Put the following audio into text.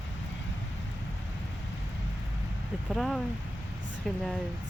І трави схиляються.